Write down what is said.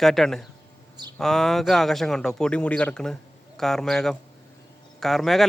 കാറ്റാണ്. ആകെ ആകാശം കണ്ടോ, പൊടി മൂടി കിടക്കണ്. കാർമേഘം. കാർമേഘം.